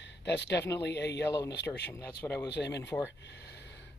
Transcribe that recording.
That's definitely a yellow nasturtium. That's what I was aiming for.